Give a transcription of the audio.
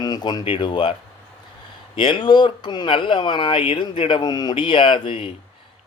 கொண்டிடுவார். எல்லோர்க்கும் நல்லவனாய் இருந்திடவும் முடியாது.